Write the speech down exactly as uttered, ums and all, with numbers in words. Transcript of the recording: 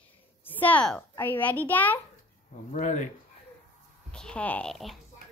So, are you ready, Dad? I'm ready. Okay.